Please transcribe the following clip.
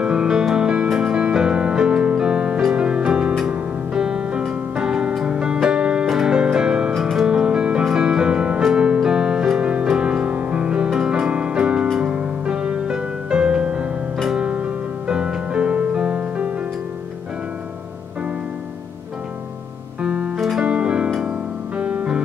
(no speech)